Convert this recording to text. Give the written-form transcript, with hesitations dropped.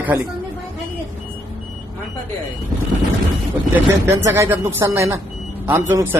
खाली. पण त्यांचं काय त्यात नुकसान नाही ना, आमचं नुकसान.